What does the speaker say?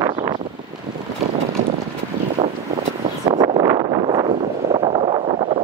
(no speech)